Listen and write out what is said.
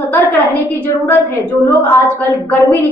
सतर्क रहने की जरूरत है। जो लोग आजकल गर्मी।